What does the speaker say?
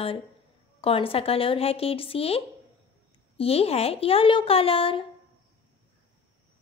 कौन सा कलर है किड्स ये? ये है येलो कलर।